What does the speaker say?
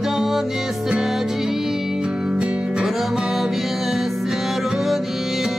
Donne stragi, ora ma viene.